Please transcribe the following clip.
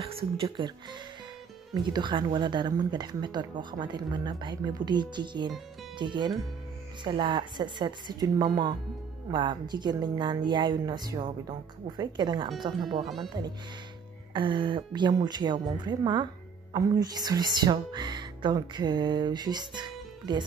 Sa jëkkër mi ngi doxaan wala dara, mën nga def méthode boo xamante ni mën na bàyyi. Mais bu dee jigéen, c'est une maman. Waaw, jigéen lañ naan yaayu nation bi. Donc bu fekkee da nga am soxna boo xamante ni yemul ci yow moom, vraiment amuñu ci solution. Donc juste.